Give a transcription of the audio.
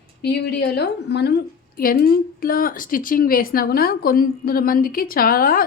ఈ వీడియోలో మనం ఎంత స్టిచ్చింగ్ వేసినా కూడా కొంతమందికి చాలా.